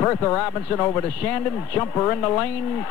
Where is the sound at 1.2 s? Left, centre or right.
Left.